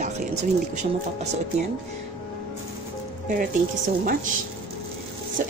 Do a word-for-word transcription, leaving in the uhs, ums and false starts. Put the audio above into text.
Yun. So, hindi ko siya mapapasuot niyan. Pero thank you so much. So,